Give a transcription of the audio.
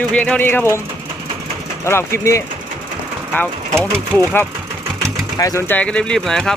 เพียงเท่านี้ครับผม สำหรับคลิปนี้ ครับของถูกๆครับ ใครสนใจก็รีบๆหน่อยนะครับ